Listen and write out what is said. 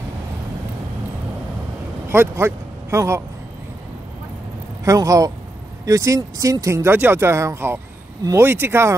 開開向後，向後，要先停咗之後再向後，唔可以即刻向。